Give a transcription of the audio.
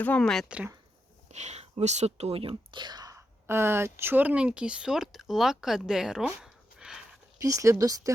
2 метри висотою. Чорненький сорт Лакадеро. Після достигання.